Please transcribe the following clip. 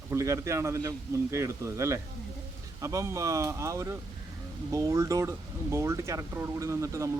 പുള്ളിക്കാരത്തിയാണ് അതിന്റെ മുൻകൈ എടുത്തത് അല്ലേ? അപ്പം ആ ഒരു ബോൾഡ് ക്യാരക്ടറോട് കൂടി നിന്നിട്ട് നമ്മൾ.